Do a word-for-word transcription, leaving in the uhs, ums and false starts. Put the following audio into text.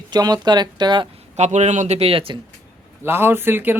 চমৎকার একটা কাপড়ের মধ্যে পেয়ে যাচ্ছেন লাহোর সিল্কের।